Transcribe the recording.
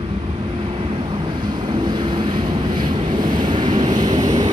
(no speech)